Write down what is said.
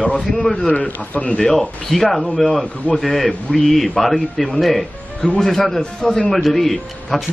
여러 생물들을 봤었는데요. 비가 안 오면 그곳에 물이 마르기 때문에 그곳에 사는 수서생물들이 다